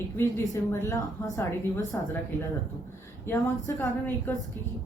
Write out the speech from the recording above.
21 डिसेंबरला हा साडी दिवस साजरा केला जातो. यामागचं कारण एकच की.